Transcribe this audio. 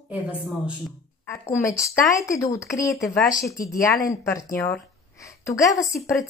е възможно. Ако мечтаете да откриете вашият идеален партньор, тогава си